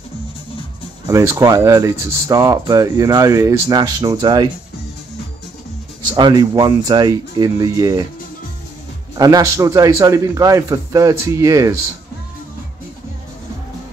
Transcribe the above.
I mean, it's quite early to start, but you know, it is National Day. It's only one day in the year. And National Day's only been going for 30 years.